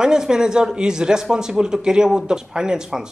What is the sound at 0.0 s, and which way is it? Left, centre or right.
Speech, centre.